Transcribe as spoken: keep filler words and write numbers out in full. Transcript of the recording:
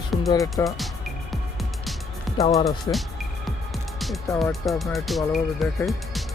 সুন্দর একটা টাওয়ার আছে, এই টাওয়ারটা আপনার একটু ভালোভাবে দেখাই।